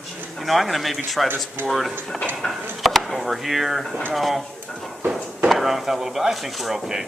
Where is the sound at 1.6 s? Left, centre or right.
Right.